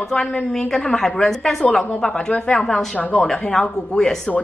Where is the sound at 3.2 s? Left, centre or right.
Centre.